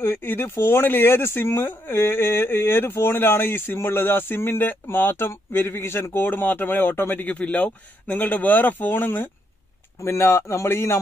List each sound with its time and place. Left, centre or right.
0.0 s speech: left
10.0 s speech: left